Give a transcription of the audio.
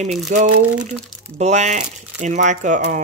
In gold, black, and like a